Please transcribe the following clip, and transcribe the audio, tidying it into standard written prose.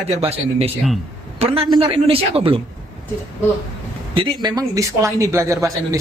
Belajar bahasa Indonesia. Pernah dengar Indonesia apa belum? Tidak, belum. Jadi memang di sekolah ini belajar bahasa Indonesia.